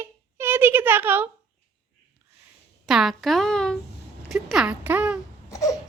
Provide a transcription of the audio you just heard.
এদিকে তাকাও, তাকাও, একটু তাকাও।